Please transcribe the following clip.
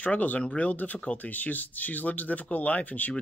Struggles and real difficulties. She's lived a difficult life, and she would